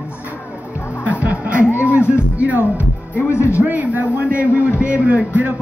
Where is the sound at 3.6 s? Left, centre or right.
Right.